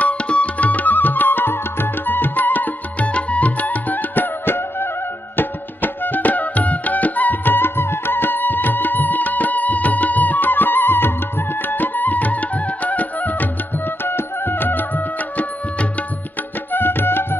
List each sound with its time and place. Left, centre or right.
0.0 s music: left
3.1 s music: left
16.7 s music: left